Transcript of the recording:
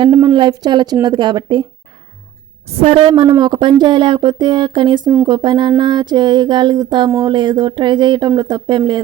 అంటే మన లైఫ్ చాలా చిన్నది కాబట్టి. సరే, మనం ఒక పని చేయలేకపోతే కనీసం ఇంకో పని అన్నా చేయగలుగుతామో లేదో ట్రై చేయటంలో తప్పేం లేదు.